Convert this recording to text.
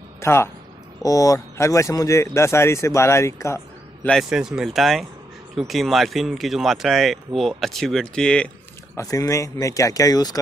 था और हर वर्ष मुझे 10 आरी से 12 आरी का लाइसेंस मिलता है, क्योंकि मार्फिन की जो मात्रा है वो अच्छी बैठती है। अफीम में मैं क्या क्या यूज़।